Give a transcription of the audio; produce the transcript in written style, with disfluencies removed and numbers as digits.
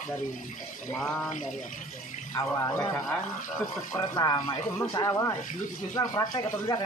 Dari teman, dari apa? Awalnya bacaan. Pertama itu memang saya awalnya dulu justru praktek atau tidak.